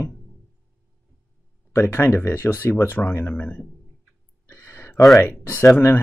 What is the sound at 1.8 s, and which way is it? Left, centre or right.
Speech, left.